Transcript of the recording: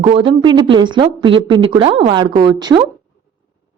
గోధుమ పిండి ప్లేస్లో బియ్య పిండి కూడా వాడుకోవచ్చు.